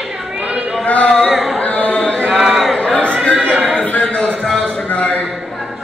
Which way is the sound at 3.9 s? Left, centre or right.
Left.